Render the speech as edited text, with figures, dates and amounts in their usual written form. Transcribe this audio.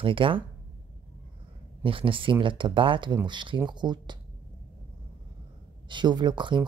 רגע, נכנסים לטבעת ומושכים חוט. שוב לוקחים.